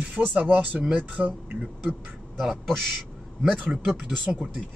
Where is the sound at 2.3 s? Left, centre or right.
Centre.